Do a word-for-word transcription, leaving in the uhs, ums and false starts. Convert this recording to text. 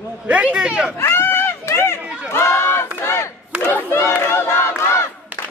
Etmeyeceğim. Etmeyeceğim. Susturulamaz.